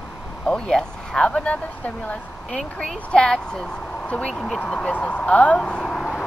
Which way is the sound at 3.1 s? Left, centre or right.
Centre.